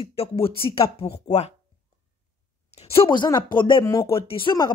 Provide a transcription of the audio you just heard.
TikTok botika pourquoi? So boza na problème moko te, so.